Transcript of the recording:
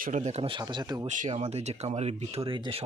সেটা দেখানোর সাথে সাথে অবশ্যই আমাদের যে খামারের ভিতরে যে।